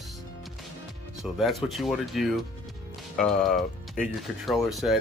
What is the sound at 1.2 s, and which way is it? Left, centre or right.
Speech, centre.